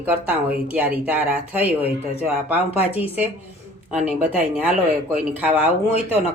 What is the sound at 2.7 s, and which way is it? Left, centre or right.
Speech, left.